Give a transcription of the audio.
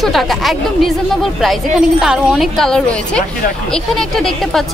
টাকা, একদম reasonable price. এখানে কিন্তু আরো অনেক কালার রয়েছে। এখানে একটা দেখতে পাচ্ছি।